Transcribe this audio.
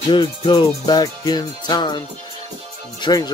Could go back in time and change.